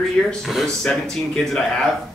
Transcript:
3 years. So those 17 kids that I have,